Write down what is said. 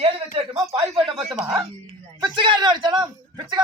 7 வச்சு எட்டுமா, பாய் போட்ட பத்துமா, பிச்சைக்காரன் அடிச்சானா பிச்சைக்காரன்.